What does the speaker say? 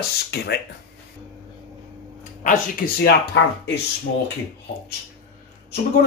Skillet. As you can see, our pan is smoking hot. So we're going